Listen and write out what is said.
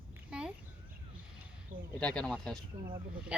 হ্যাঁ। এটা কেন মাথায় আসলো?